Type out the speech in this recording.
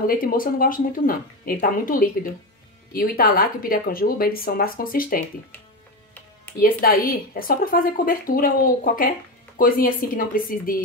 O leite moça eu não gosto muito não. Ele tá muito líquido. E o Italac e o piracanjuba, eles são mais consistentes. E esse daí é só pra fazer cobertura ou qualquer coisinha assim que não precise de